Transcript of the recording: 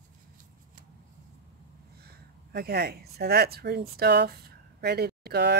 Okay, so that's rinsed off, ready to go.